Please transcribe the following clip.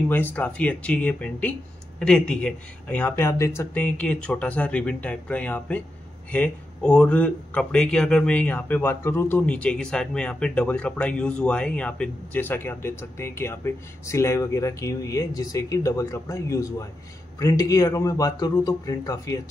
Wise काफ़ी अच्छी ये पेंटी रहती है। यहाँ पे आप देख सकते हैं कि एक छोटा सा रिबन टाइप का यहाँ पे है। और कपड़े की अगर मैं यहाँ पे बात करूँ तो नीचे की साइड में यहाँ पे डबल कपड़ा यूज़ हुआ है। यहाँ पे जैसा कि आप देख सकते हैं कि यहाँ पे सिलाई वगैरह की हुई है जिससे कि डबल कपड़ा यूज़ हुआ है। प्रिंट की अगर मैं बात करूँ तो प्रिंट काफ़ी अच्छा।